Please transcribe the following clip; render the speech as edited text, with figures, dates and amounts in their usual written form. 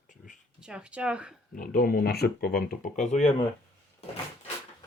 Oczywiście. Ciach, ciach. Do domu, na szybko Wam to pokazujemy.